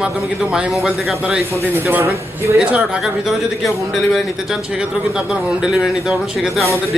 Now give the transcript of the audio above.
মাধ্যমে কিন্তু my mobile থেকে আপনারা এই ফোনটি নিতে পারবেন। এছাড়াও ঢাকার ভিতরে যদি কেউ হোম ডেলিভারি নিতে চান, সেক্ষেত্রেও কিন্তু আপনারা হোম ডেলিভারি নিতে পারবেন। সেক্ষেত্রে আমাদের